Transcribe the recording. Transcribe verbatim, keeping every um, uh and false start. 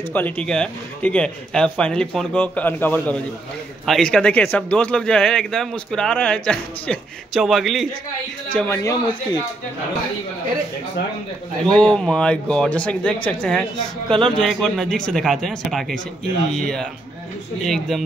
Quality का है, ठीक है। फाइनली फ़ोन को अनकवर करो जी। हाँ, इसका देखिए सब दोस्त लोग जो है एकदम मुस्कुरा रहा है, चौबगली चमनिया मुस्की। ओ my God, जैसा कि देख सकते हैं कलर जो है एक बार नज़दीक से दिखाते हैं सटा के इसे, एकदम।